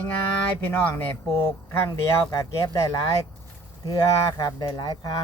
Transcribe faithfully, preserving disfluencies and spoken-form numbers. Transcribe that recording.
ง่ายๆพี่น้องเนี่ยปลูกครั้งเดียวก็เก็บได้หลายเทื่อครับได้หลายครั้ง